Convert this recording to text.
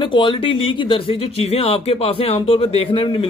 Quality ली किधर से? जो चीजें आपके पास हैं, आमतौर पर देखने में नहीं।